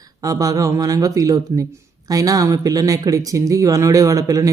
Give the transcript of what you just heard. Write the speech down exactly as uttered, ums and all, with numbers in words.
బాగా అవమానంగా ఫీల్ అవుతుంది. అయినా ఆమె పిల్లని ఎక్కడిచ్చింది, మనోడే వాళ్ళ పిల్లని.